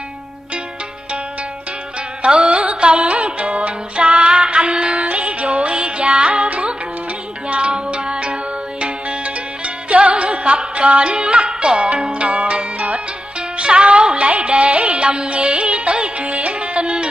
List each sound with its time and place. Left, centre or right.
2.2 s music: right
9.8 s music: right